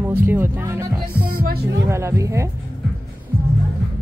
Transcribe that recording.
Mostly होते हैं मेरे पास। ये वाला भी है।